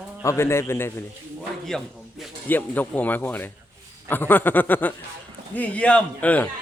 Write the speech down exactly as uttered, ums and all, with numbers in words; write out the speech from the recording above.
เอาเป็นได้เป็นได้เป็นได้ เยี่ยม เยี่ยมยกพวกไม้พวกอะไร นี่เยี่ยม เออ